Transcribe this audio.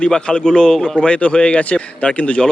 বা খালগুলো প্রবাহিত হয়ে গেছে, তার কিন্তু জল।